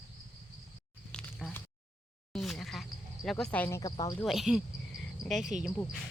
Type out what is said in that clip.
นี่นะคะ แล้วก็ใส่ในกระเป๋าด้วย ได้สีชมพู